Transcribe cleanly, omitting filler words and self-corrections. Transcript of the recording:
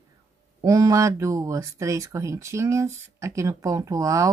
Uma, duas, três correntinhas aqui no ponto alto.